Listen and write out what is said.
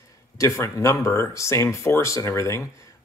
Different number, same force and everything.